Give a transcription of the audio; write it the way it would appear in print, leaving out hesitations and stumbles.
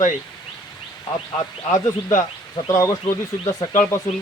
आहे. आजसुद्धा 17 ऑगस्ट रोजीसुद्धा सकाळपासून.